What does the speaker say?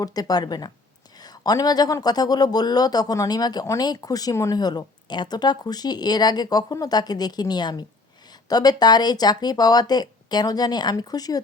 করতে পারবে না। অনিমা যখন কথাগুলো বলল তখন অনিমাকে অনেক খুশি মনে হলো। এতটা খুশি এর আগে কখনো তাকে দেখিনি আমি। তবে তার এই চাকরি পাওয়াতে কেন জানি আমি খুশি হতে।